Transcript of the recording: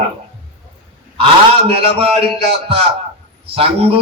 ആ നിലപാടില്ലാത്ത.